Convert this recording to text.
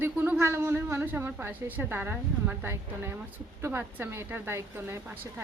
যদি কোনো ভালো মনের মানুষ আমার পাশে এসে দাঁড়ায়, আমার দায়িত্ব নেয়, আমার ছোট্ট বাচ্চা মেয়েটার দায়িত্ব নেয়, পাশে থাকে।